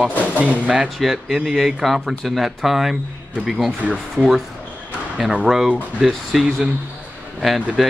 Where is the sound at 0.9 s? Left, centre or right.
Centre.